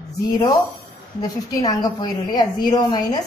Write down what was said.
0, இந்த 15 அங்கே போயிடும் இல்லையா? 0 மைனஸ்.